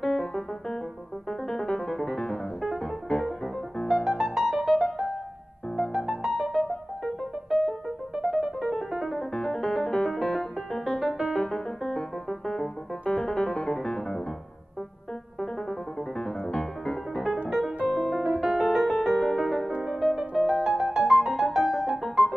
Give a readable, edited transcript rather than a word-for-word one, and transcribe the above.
(no speech)